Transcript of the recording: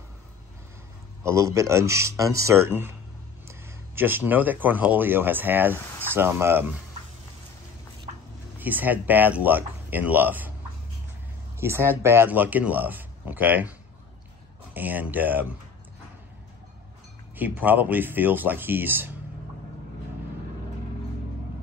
A little bit uncertain. Just know that Cornholio has had some, he's had bad luck in love. He's had bad luck in love, okay? And he probably feels like he's